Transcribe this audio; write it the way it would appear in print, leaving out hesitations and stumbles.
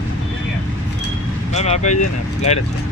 Ma'am यहाँ पे आइए ना, लाइट अच्छा।